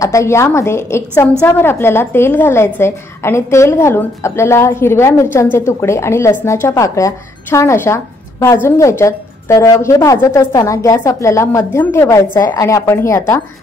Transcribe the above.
आता यामध्ये एक चमचाभर आपल्याला तेल घालायचं आहे आणि तेल घालून आपल्याला हिरव्या मिरच्यांचे तुकडे आणि लसणाच्या पाकळ्या छान अशा भाजून घ्यायच्यात. तर हे भाजत असताना गॅस आपल्याला मध्यम ठेवायचा आहे आणि आपण हे आता